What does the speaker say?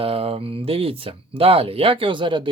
Дивіться, далі, як його зарядити?